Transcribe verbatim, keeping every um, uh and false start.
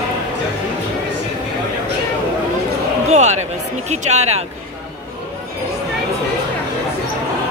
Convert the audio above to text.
Գո արևս, մի քիչ արագ։